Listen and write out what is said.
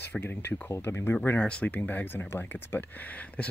For getting too cold. I mean, we were in our sleeping bags and our blankets, but this